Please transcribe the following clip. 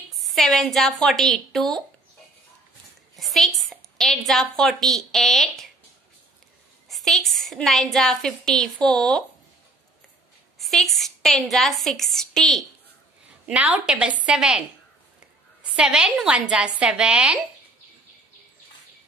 7 za 42, 6 8 za 48, 6 9 za 54, 6 10 za 60. Now table 7. 7 1 za 7.